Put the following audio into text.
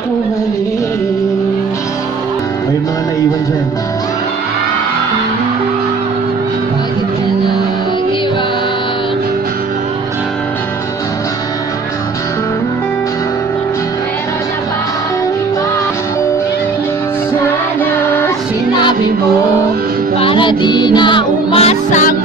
Umalis. May mga naiwan dyan. Bakit ka nag-iba? Meron na bang iba? Sana sinabi mo para di na umasang.